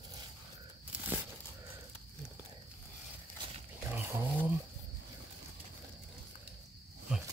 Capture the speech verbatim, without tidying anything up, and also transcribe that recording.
พี่น้องผม